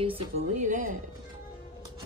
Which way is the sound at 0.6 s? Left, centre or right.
Right.